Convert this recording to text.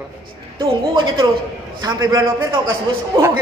Tunggu aja terus sampai bulan November kalau nggak sembuh-sembuh.